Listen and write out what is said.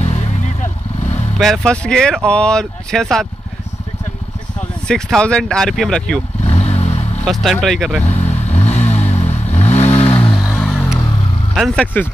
First gear और 6-7 6000 RPM रखियो। First time try कर रहे हैं, अनसक्सेसफुल।